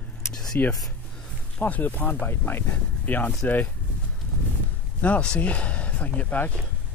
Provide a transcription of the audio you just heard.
to see if possibly the pond bite might be on today. Now I'll see if I can get back.